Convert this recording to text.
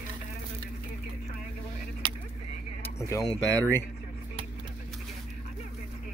Like an old battery.